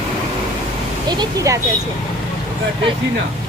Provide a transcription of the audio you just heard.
এটা কি গাছ আছে? ওটা দেশি না।